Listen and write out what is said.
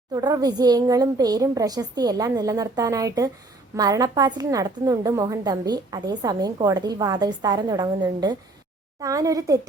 തുടർ വിജയങ്ങളും പേരും പ്രശസ്തിയെല്ലാം നിലനിർത്താനായിട്ട് മരണപ്പാച്ചിൽ നടത്തുന്നുണ്ട് മോഹൻ തമ്പി. അതേസമയം കോടതിയിൽ വാദവിസ്താരം തുടങ്ങുന്നുണ്ട്. താനൊരു തെറ്റ്